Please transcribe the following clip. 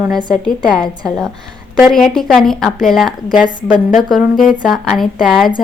होण्यासाठी तयार झालं. तर या ठिकाणी आपल्याला गॅस बंद करून घ्यायचा आणि तयार.